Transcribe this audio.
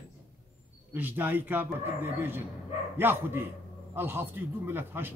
Ji dayika gotin dê bêjin ya Xwedê el 72 milet heşt.